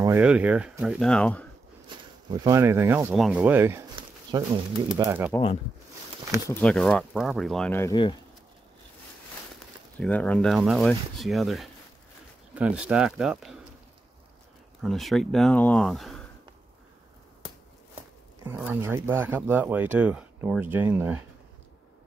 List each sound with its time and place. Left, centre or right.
0.0 s speech: centre
2.3 s speech: centre
3.9 s a sound: centre
4.9 s speech: centre
6.5 s speech: centre
9.9 s speech: centre
14.8 s speech: centre
18.4 s speech: centre